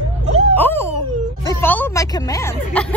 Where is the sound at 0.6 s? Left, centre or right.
Centre.